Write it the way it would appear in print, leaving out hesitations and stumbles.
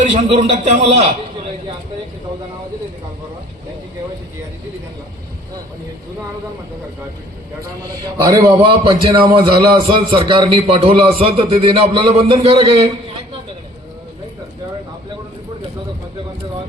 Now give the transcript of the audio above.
परेशान करून टाकते आम्हाला. आता 114 नावं दिले ते काल परवा, त्यांची केवायसीची यादी दिली त्यांना, पण हे जुनं अनुदान म्हणतात सरकार त्या टायमाला त्या. अरे बाबा, पंचनामा झाला असेल, सरकारने पाठवलं असेल तर ते देणं आपल्याला बंधनकारक आहे. नाही सर, त्यावेळेस आपल्याकडून रिपोर्ट घेतला होता कोणत्या कोणत्या गावात.